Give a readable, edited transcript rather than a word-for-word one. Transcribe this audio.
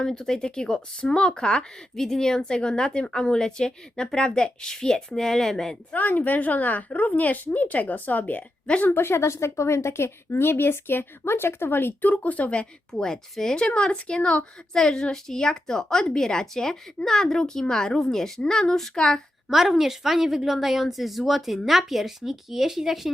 Mamy tutaj takiego smoka widniejącego na tym amulecie. Naprawdę świetny element. Broń wężona również niczego sobie. Wężon posiada, że tak powiem, takie niebieskie, bądź jak to woli, turkusowe płetwy, czy morskie, no w zależności jak to odbieracie. Nadruki ma również na nóżkach. Ma również fajnie wyglądający złoty napierśnik. Jeśli tak się